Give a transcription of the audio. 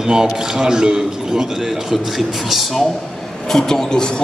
Manquera le goût d'être très puissant, tout en offrant.